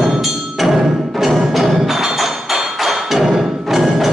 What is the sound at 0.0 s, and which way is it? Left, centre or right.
Music, centre.